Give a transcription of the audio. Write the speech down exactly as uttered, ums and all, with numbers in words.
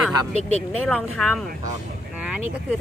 ทำ เด็กๆได้ลองทำ ครับ นะนี่ก็คือ